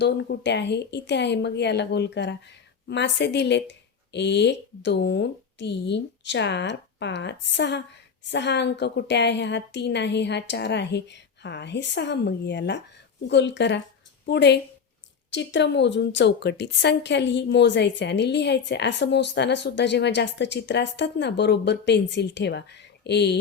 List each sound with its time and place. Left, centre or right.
0.0 s a woman's voice: left